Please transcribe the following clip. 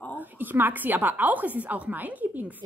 Ich mag sie aber auch. Es ist auch mein Lieblingstier.